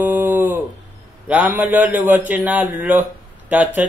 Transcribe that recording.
రాములోళ్ళు వచ్చినారు.